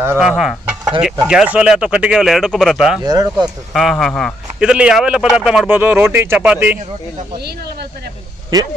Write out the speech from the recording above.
ಹಾಂ ಹಾಂ ಗ್ಯಾಸ್ ಒಲೆ ಅಥವಾ ಕಟ್ಟಿಗೆ ಒಲೆ ಎರಡಕ್ಕೂ ಬರುತ್ತಾ? ಎರಡಕ್ಕೂ ಆಗ್ತದೆ. ಹಾಂ ಹಾಂ ಹಾಂ ಇದರಲ್ಲಿ ಯಾವೆಲ್ಲ ಪದಾರ್ಥ ಮಾಡ್ಬೋದು? ರೋಟಿ, ಚಪಾತಿ.